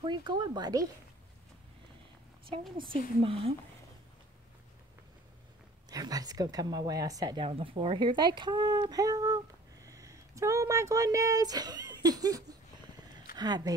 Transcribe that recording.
Where you going, buddy? I want to see your mom. Everybody's going to come my way. I sat down on the floor. Here they come. Help. Oh, my goodness. Hi, baby.